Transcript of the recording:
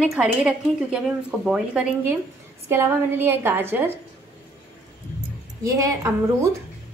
मैंने खड़े ही रखे हैं क्योंकि अभी हम उसको बॉईल करेंगे। इसके अलावा मैंने लिया है गाजर, ये है अमरूद।